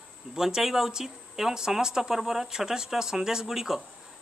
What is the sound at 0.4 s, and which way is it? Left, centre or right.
Speech, centre.